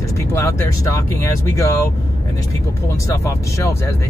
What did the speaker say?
There's people out there stocking as we go, and there's people pulling stuff off the shelves as they